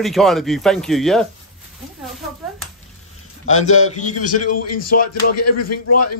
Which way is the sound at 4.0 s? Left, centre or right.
Left.